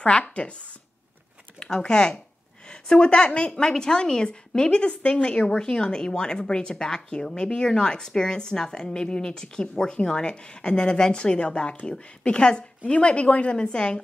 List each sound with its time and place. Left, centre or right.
0.0 s a woman's voice: left
1.8 s a woman's voice: left